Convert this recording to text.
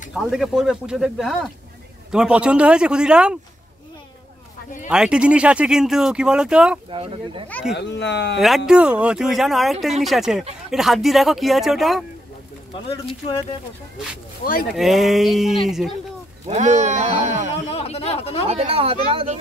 কাল থেকে পড়বে, পুজো দেখবে। হ্যাঁ, তোমার পছন্দ হয়েছে ক্ষুদিরাম? আরেকটা জিনিস আছে কিন্তু, কি বলতো? লাড্ডু। ও তুমি জানো আরেকটা জিনিস আছে, এটা হাত দিয়ে দেখো কি আছে ওটা। এই যে।